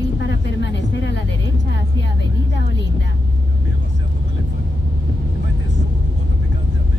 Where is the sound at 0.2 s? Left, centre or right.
Left.